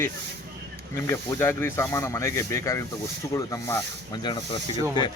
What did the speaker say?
ನಿಮಗೆ ಪೂಜಾಗ್ರಿ ಸಾಮಾನು, ಮನೆಗೆ ಬೇಕಾದಂಥ ವಸ್ತುಗಳು ನಮ್ಮ ಮಂಜಣ್ಣ ಹತ್ರ ಸಿಗುತ್ತೆ.